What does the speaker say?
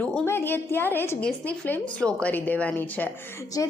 ઉમેરીએ ત્યારે જ ગેસની ફ્લેમ સ્લો કરી દેવાની છે, જે.